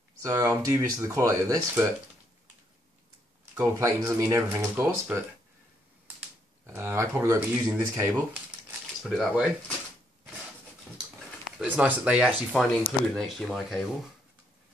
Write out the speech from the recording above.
So I'm dubious of the quality of this, but gold plating doesn't mean everything, of course, but I probably won't be using this cable, let's put it that way. But it's nice that they actually finally include an HDMI cable.